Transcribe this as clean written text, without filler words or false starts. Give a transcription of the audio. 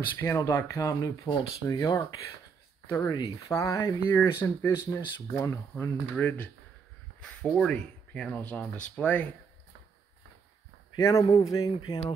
Piano.com, New Paltz, New York. 35 years in business, 140 pianos on display. Piano moving, piano